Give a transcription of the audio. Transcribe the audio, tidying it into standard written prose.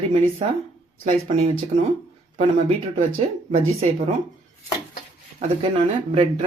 மெலிசாக ஸ்லைஸ் பண்ணி வச்சுக்கணும். இப்போ நம்ம பீட்ரூட் வச்சு பஜ்ஜி செய்ய போகிறோம். அதுக்கு நான் பிரெட்.